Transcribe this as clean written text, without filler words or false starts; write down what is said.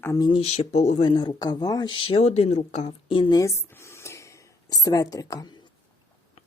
А мені ще половина рукава, ще один рукав і низ светрика.